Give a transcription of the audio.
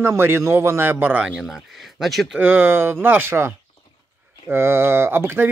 Маринованная баранина. Значит, наша обыкновенная.